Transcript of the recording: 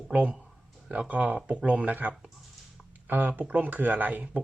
กล่ม แล้วก็ปุกล่มนะครับ ปุกล่มคืออะไรปุก